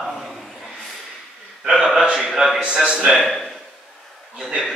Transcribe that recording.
Draga braćo i drage sestre, jedne